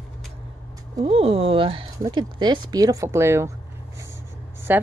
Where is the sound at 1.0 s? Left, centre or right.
Right.